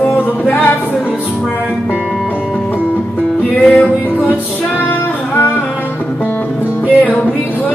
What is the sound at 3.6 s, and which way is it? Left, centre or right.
Music, left.